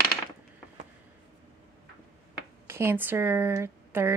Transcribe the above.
Cancer, third